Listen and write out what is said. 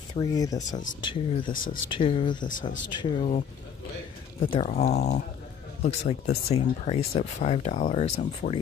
3, this has 2, this has 2, this has 2, but they're all looks like the same price at $5.40.